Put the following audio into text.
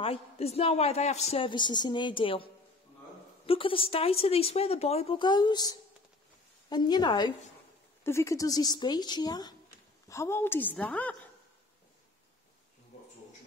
There's no way they have services in here, Deal. No. Look at the state of this, where the Bible goes. And, you know, the vicar does his speech here. How old is that?